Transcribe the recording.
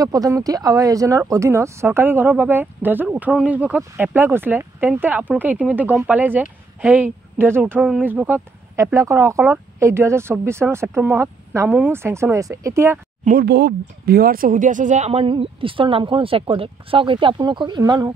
প্ৰধানমন্ত্ৰী আৱাস যোজনাৰ অধীনত চৰকাৰী ঘৰৰ বাবে 2018-19 বৰ্ষত এপ্লাই কৰিছিলে, তেন্তে আপোনালোকে ইতিমধ্যে গম পালে যে সেই 2018-19 বৰ্ষত এপ্লাই কৰাসকলৰ এই 2024 চনৰ ছেপ্টেম্বৰ মাহত নামসমূহ চেংচন হৈ আছে। এতিয়া মোৰ বহু ভিউৱাৰ্ছে সুধি আছে যে আমাৰ লিষ্টৰ নামখন চেক কৰি দিয়ক। চাওক, এতিয়া আপোনালোকক ইমান।